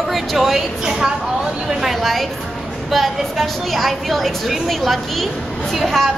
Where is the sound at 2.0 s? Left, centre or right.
Centre.